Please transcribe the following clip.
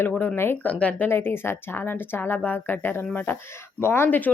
కూడా ఉన్నాయి. గద్దెలు అయితే ఈసారి చాలా అంటే చాలా బాగా కట్టారనమాట. బాగుంది.